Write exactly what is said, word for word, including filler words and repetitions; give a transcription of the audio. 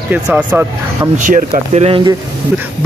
के साथ साथ हम शेयर करते रहेंगे।